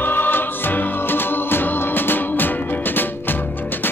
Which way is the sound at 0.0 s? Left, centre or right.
Left.